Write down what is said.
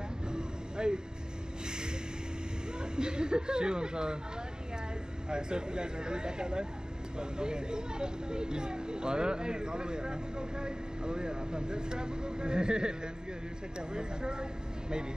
Hey. Shoe, I'm sorry. I love you guys. All right, so if you guys are really about that life, let's go with no hands. Like that? Hands all the way up, man. All the way up. I promise. That strap look okay? Yeah, that's good. You check that one more time. Maybe.